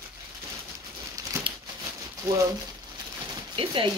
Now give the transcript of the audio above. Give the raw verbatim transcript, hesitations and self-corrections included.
Well, it said.